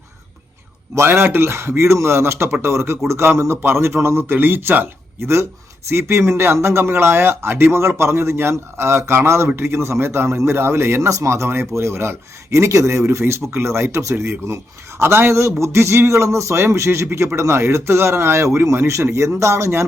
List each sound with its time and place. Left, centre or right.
0.9 s a man's voice: right
5.2 s a man's voice: right
17.1 s speech: right
17.3 s a man's voice: right